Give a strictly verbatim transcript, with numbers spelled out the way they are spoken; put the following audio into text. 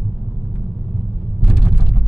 (no speech)